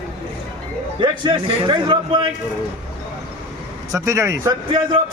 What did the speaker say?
146 रुपये. 47. 47 रुपये.